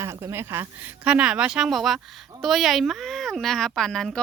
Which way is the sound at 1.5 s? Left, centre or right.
Centre.